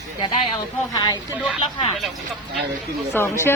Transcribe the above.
จะได้เอาพ่อพายขึ้นรถแล้วค่ะ สองเชือก